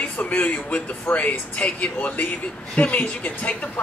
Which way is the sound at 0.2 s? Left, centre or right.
Left.